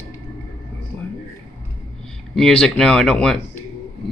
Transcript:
Music, no, I don't want.